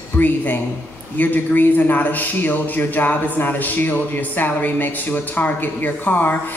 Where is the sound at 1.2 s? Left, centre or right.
Left.